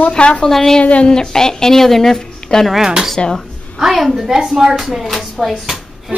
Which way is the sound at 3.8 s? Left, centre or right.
Centre.